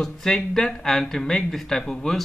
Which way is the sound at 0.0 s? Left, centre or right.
Centre.